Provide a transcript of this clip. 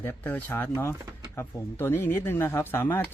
แดปเตอร์ชาร์จเนาะครับผมตัวนี้อีกนิดนึงนะครับ สามารถ